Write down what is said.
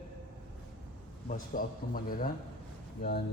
Başka aklıma gelen yani.